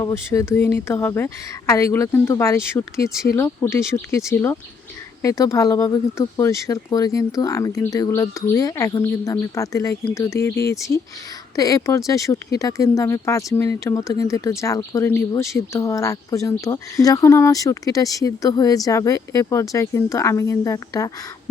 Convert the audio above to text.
অবশ্যই ধুয়ে নিতে হবে। আর এগুলো কিন্তু বাড়ির শুটকি ছিল, পুঁটি শুটকি ছিল। এই তো ভালোভাবে কিন্তু পরিষ্কার করে কিন্তু আমি কিন্তু এগুলো ধুয়ে এখন কিন্তু আমি পাতিলায় কিন্তু দিয়ে দিয়েছি। তো এই পর্যায়ে শুটকিটা কিন্তু আমি 5 মিনিটের মতো কিন্তু একটু জাল করে নিব সিদ্ধ হওয়ার আগ পর্যন্ত। যখন আমার শুটকিটা সিদ্ধ হয়ে যাবে এ পর্যায়ে কিন্তু আমি কিন্তু একটা